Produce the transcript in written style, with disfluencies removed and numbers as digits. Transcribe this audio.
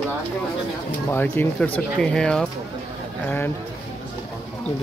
Bargain कर सकते हैं आप। एंड।